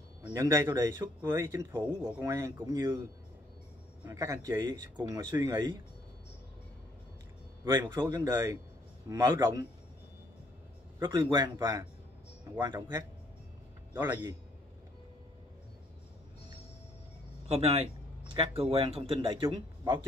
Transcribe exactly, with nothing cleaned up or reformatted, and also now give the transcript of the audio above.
Nhân đây tôi đề xuất với chính phủ, Bộ Công an cũng như các anh chị cùng suy nghĩ về một số vấn đề mở rộng rất liên quan và quan trọng khác. Đó là gì? Hôm nay, các cơ quan thông tin đại chúng, báo chí.